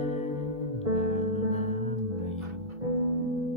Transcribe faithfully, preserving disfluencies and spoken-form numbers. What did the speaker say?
La la.